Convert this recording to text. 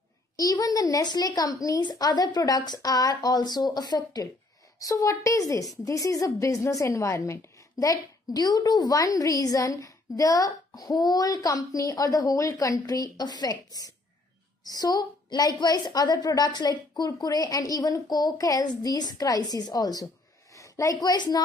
Even the Nestle company's other products are also affected. So what is this? This is a business environment that due to one reason, the whole company or the whole country affects. So likewise, other products like Kurkure and even Coke has these crises also. Likewise, now